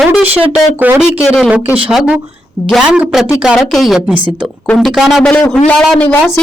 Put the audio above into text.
Rowdy sheeter Kodikere Lokesh ಹಾಗೂ gang ಪ್ರತೀಕಾರಕ್ಕೆ ಯತ್ನಿಸಿತ್ತು. Kuntikana ಬಳಿ ಉಳ್ಳಾಲ ನಿವಾಸಿ.